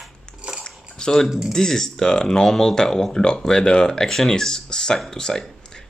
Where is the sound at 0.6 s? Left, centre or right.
Centre.